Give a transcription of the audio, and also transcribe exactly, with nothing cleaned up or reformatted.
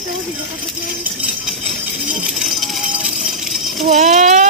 Wow!